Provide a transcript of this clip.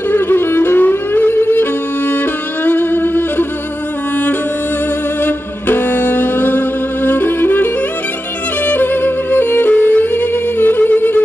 (no speech)